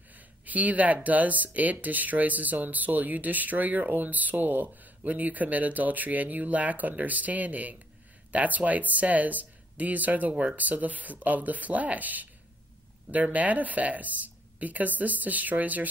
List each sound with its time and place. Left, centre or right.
0.5 s speech: right